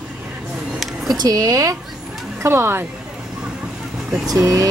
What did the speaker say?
Kuchi, come on. Kuchi.